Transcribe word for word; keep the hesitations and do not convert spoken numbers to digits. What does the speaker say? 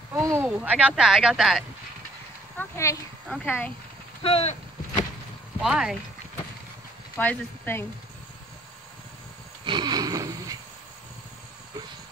Ooh, I got that, I got that. Okay. Okay. Why? Why is this a thing?